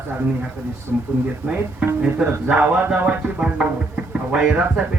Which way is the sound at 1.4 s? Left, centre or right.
Right.